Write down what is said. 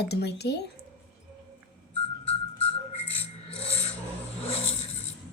అర్థమైతే.